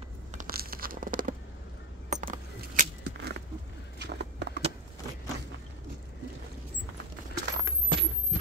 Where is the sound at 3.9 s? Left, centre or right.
Right.